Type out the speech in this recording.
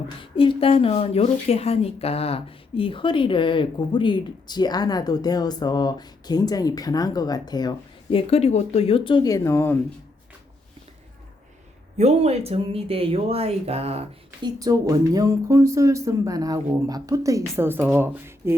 일단은 이렇게 하니까 이 허리를 구부리지 않아도 되어서 굉장히 편한 것 같아요. 예, 그리고 또 이쪽에는 용을 정리대 요 아이가 이쪽 원형 콘솔 선반하고 맞붙어 있어서 예,